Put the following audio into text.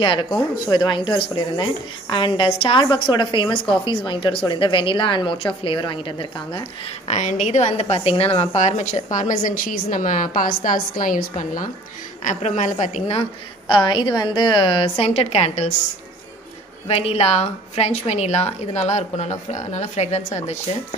இருக்கும். ஸோ இது வாங்கிட்டு வர சொல்லியிருந்தேன். அண்ட் ஸ்டார்பக்ஸோட ஃபேமஸ் காஃபீஸ் வாங்கிட்டு வர சொல்லியிருந்தேன். Vanilla and Mocha flavour வாங்கிட்டு வந்திருக்காங்க. அண்ட் இது வந்து பார்த்திங்கன்னா நம்ம பார்மசன் சீஸ் நம்ம பாஸ்தாஸ்க்கெலாம் யூஸ் பண்ணலாம். அப்புறம் மேலே பார்த்திங்கன்னா இது வந்து scented candles, vanilla, French vanilla, இது நல்லாயிருக்கும், நல்லா ஃப்ரெக்ரன்ஸாக இருந்துச்சு.